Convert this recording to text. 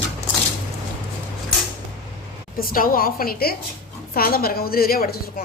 இப்போ stove off பண்ணிவிட்டு சாதம் பாருங்க உதிரி உதிரியாக வடிச்சு வச்சுருக்கோம்.